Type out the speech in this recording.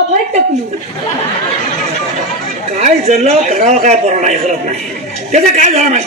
बाप आहे टकलू. काय जल्ला करावा काय पोरांना ऐकत नाही. त्याचा काय झाला माहिती?